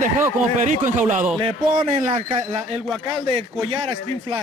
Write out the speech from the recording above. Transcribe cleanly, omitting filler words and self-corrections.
Dejado como perico enjaulado. Le ponen el guacal de collar a Stringfly.